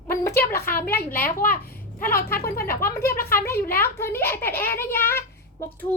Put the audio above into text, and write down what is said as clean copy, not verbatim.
มันเทียบราคาไม่ได้อยู่แล้วเพราะว่าถ้าเพื่อนๆบอกว่ามันเทียบราคาไม่ได้อยู่แล้วเธอนี่ iPad Air นะยะบอกถู